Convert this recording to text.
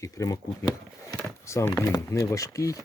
Прямокутних. Сам він не важкий.